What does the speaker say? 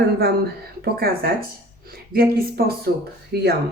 Wam pokazać, w jaki sposób ją